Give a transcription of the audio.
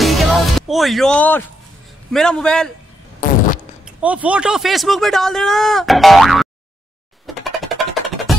ओ यार मेरा मोबाइल, ओ photo Facebook पे डाल देना।